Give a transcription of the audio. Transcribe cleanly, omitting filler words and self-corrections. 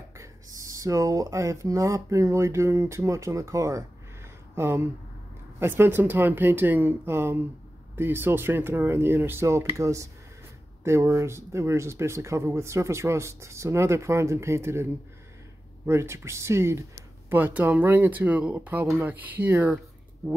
So I have not been really doing too much on the car. I spent some time painting the sill strengthener and the inner sill because they were just basically covered with surface rust. So now they're primed and painted and ready to proceed. But I'm running into a problem back here.